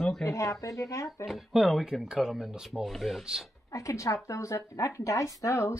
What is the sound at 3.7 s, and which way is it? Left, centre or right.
Speech, left.